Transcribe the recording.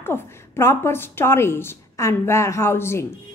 Of proper storage and warehousing.